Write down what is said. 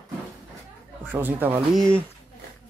O chãozinho tava ali.